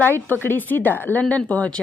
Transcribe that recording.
Flight પકડી સીધા London પહોંચ્યા.